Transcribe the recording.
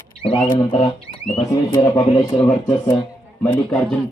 ಅದಾದ ನಂತರ ಬಸವೇಶ್ವರ ಬಬಲೇಶ್ವರ ವರ್ಸಸ್ ಮಲ್ಲಿಕಾರ್ಜುನ್.